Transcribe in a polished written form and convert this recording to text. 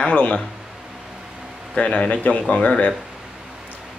Luôn nè. Cây này nói chung còn rất đẹp.